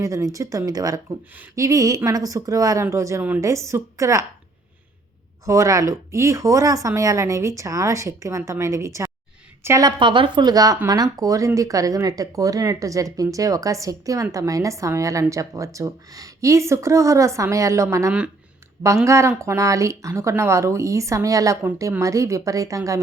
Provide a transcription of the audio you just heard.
8 నుంచి 9 వరకు. ఇవి మనకు శుక్రవారం రోజున ఉండే శుక్ర హోరాలు. ఈ హోరా సమయాలు అనేవి చాలా శక్తివంతమైనవి, చాలా పవర్ఫుల్గా మనం కోరింది కోరినట్టు జరిపించే ఒక శక్తివంతమైన సమయాలని చెప్పవచ్చు. ఈ శుక్రహోర సమయాల్లో మనం బంగారం కొనాలి అనుకున్నవారు ఈ సమయాల్లో కొంటే మరీ విపరీతంగా.